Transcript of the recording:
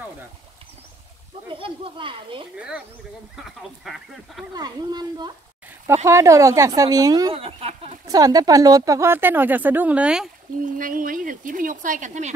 บ่ไปเอิ้นพวกหล่าเด้ พวกหล่ายังมันบ่ ปลาค่อโดดออกจากสวิง สอนแต่ปลาโลด ปลาค่อเต้นออกจากสะดุ้งเลย นางงวยหันตีมายกซอยกันใช่ไหม